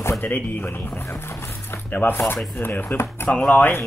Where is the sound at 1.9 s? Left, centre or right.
Left.